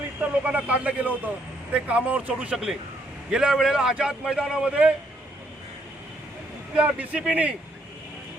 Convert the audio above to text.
इतर लोकांना काढलं गेलं होतं, ते कामावर चढू शकले. गेल्या वेळेला आझाद मैदानामध्ये तिथल्या डीसीपीनी.